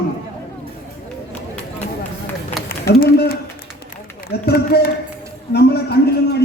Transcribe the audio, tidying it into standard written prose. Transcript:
അതുകൊണ്ട് എത്രയൊക്കെ നമ്മളെ കണ്ടില്ലെന്ന്.